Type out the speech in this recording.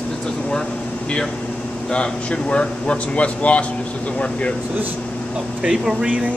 This doesn't work here. Should work. Works in West Gloucester, just doesn't work here. So this is a paper reading?